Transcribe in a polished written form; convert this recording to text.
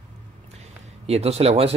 Y entonces la weá se